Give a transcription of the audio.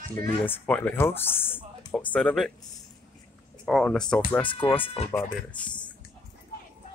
The Mealings Point Lighthouse, outside of it, or on the southwest coast of Barbados.